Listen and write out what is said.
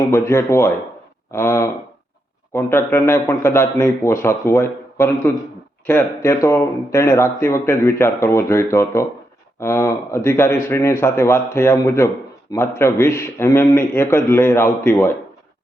Budget હોય, કોન્ટ્રાક્ટરને પણ કદાચ નહીં પોસાતું હોય, પરંતુ ખેર તે તો તેણે રાખતી વખતે જ વિચાર કરવો જોઈતો હતો. અધિકારીશ્રીની સાથે વાત થયા મુજબ માત્ર 20 એમએમની એક જ લેયર આવતી હોય.